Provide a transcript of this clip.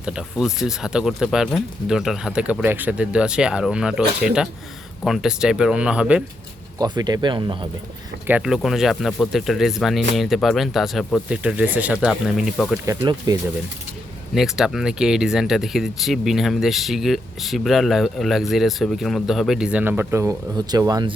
হাতাটা ফুল স্লিভস হাতা করতে পারবেন, দুটোটার হাতে কাপড় একসাথে দেওয়া আছে। আর ওড়নাটা হচ্ছে এটা কন্টেস্ট টাইপের ওড়না হবে, কফি টাইপের ওড়না হবে। ক্যাটলগ অনুযায়ী আপনার প্রত্যেকটা ড্রেস বানিয়ে নিয়ে নিতে পারবেন। তাছাড়া প্রত্যেকটা ড্রেসের সাথে আপনার mini pocket catalogue পেয়ে যাবেন। নেক্সট আপনাদেরকে এই ডিজাইনটা দেখিয়ে দিচ্ছি, বিন হামিদের শিবরা লাক্সারিয়াস ফেব্রিকের মধ্যে হবে। ডিজাইন নাম্বারটা হচ্ছে 1।